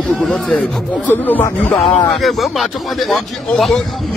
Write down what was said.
Coconut head. Soludo maka. Mba. Mgbe ma achọkwa eji.